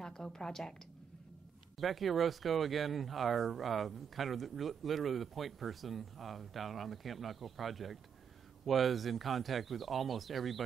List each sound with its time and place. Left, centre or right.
0.0 s a woman's voice: centre
1.8 s speech: centre